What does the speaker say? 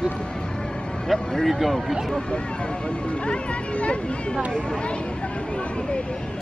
Yep, there you go. Good job.